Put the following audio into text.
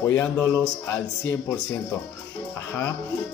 Apoyándolos al 100%. Ajá.